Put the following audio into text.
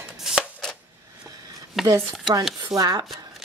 This front flap.